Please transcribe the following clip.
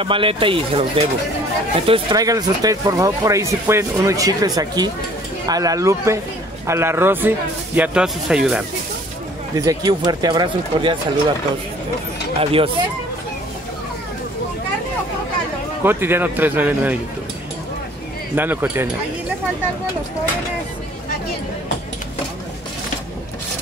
Maleta y se los debo. Entonces tráiganles ustedes, por favor, por ahí si pueden, unos chicles aquí a la Lupe, a la Rosy y a todos sus ayudantes. Desde aquí un fuerte abrazo, un cordial saludo a todos ustedes. Adiós. Cotidiano 399 YouTube. Nano Cotidiano. Allí le falta algo a los jóvenes. ¿A quién?